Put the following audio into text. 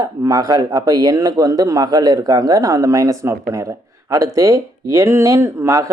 மகள். அப்போ எண்ணுக்கு வந்து மகள் இருக்காங்க. நான் அந்த மைனஸ் நோட் பண்ணிடுறேன். அடுத்து எண்ணின் மகள்.